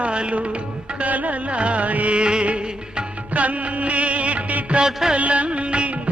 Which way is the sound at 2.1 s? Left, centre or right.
Right.